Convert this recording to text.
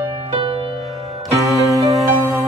(no speech)